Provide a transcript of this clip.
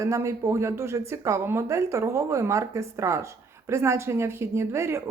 На мій погляд, дуже цікаву модель торгової марки «Страж». Призначення: вхідні двері.